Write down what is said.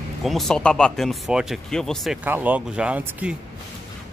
Como o sol tá batendo forte aqui, eu vou secar logo já antes que